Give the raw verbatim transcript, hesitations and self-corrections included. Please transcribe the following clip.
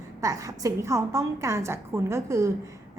แต่สิ่งที่เขาต้องการจากคุณก็คือ